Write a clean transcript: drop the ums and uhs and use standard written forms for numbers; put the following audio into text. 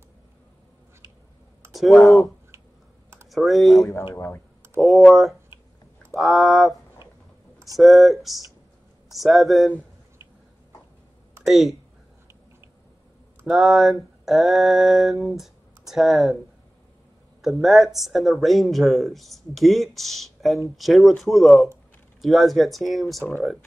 2, 3, Wowie, wowie, wowie. 4, 5, 6, 7, 8, 9, and 10. The Mets and the Rangers. Geach and J. Rotulo. You guys get teams. So I'm going to write